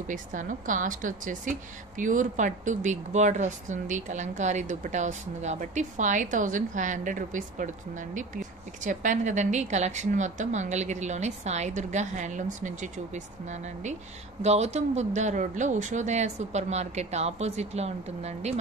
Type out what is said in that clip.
చూపిస్తాను. కాస్ట్ వచ్చేసి ప్యూర్ పట్టు, బిగ్ బార్డర్ వస్తుంది, కలంకారీ దుపట్టా వస్తుంది కాబట్టి 5500 రూపీస్ పడుతుందండి. మీకు చెప్పాను కదండి, ఈ కలెక్షన్ మొత్తం మంగళగిరిలోని సాయి దుర్గా హ్యాండ్లూమ్స్ నుంచి చూపిస్తున్నానండి. గౌతమ్ బుద్ధ రోడ్లో ఉషోదయ సూపర్ మార్కెట్ ఆపోజిట్లో ఉంటుందండి.